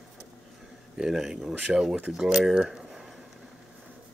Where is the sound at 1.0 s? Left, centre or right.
Centre.